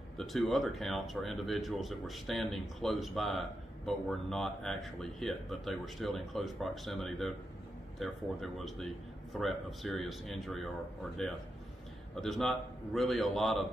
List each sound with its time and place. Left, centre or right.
0.2 s speech: centre
12.2 s speech: centre